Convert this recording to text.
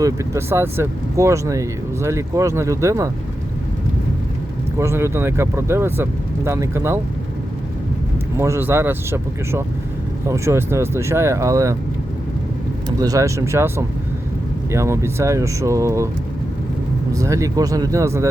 Підписатися. Взагалі кожна людина, яка продивиться даний канал, може, зараз ще поки що там чогось не вистачає, але ближайшим часом я вам обіцяю, що взагалі кожна людина знайде.